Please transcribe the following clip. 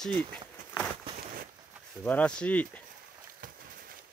しい。素晴らしい。